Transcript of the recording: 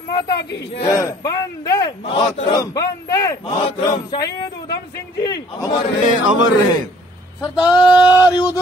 माता की जय। वंदे मातरम। वंदे मातरम। शहीद उधम सिंह जी अमर रहे, अमर रहे। सरदार।